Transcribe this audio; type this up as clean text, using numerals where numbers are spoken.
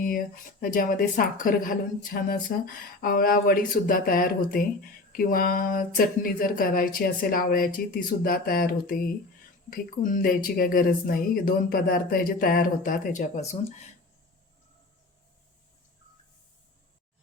त्याच्यामध्ये साखर घालून छान असं आवळा वडीसुद्धा तयार होते किंवा चटणी जर करायची असेल आवळ्याची तीसुद्धा तयार होते. फेकून द्यायची काही गरज नाही. दोन पदार्थ ह्याचे तयार होतात ह्याच्यापासून.